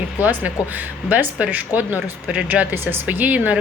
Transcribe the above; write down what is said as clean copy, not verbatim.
Власнику безперешкодно розпоряджатися своєю.